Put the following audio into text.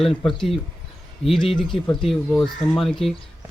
ప్రతి ఈదికి ప్రతి స్తంభానికి.